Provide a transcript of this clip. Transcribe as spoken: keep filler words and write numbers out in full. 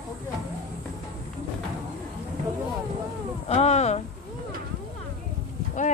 어.